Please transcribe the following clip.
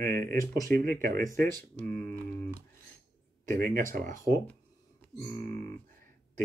Es posible que a veces te vengas abajo, te